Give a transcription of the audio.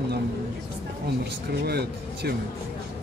Нам он раскрывает тему.